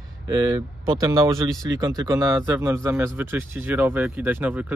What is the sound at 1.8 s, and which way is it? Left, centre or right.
Speech, centre.